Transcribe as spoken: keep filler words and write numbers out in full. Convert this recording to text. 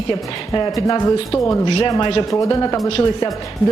Під назвою Stone вже майже продана. Там лишилися.